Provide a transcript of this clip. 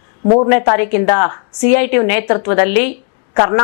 3ನೇ ತಾರೀಕಿಂದ CITU ನೇತೃತ್ವದಲ್ಲಿ.